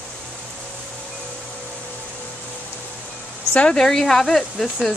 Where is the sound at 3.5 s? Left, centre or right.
Left.